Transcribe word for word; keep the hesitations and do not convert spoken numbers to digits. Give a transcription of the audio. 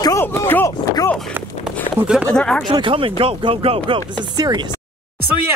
Go, go, go! They're, they're actually coming. Go, go, go, go. This is serious. So yeah.